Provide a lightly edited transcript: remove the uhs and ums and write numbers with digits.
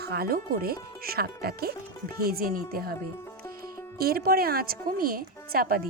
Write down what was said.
ভালো করে শাকটাকে ভেজে নিতে হবে। এরপরে আঁচ কমিয়ে চাপা দিয়ে।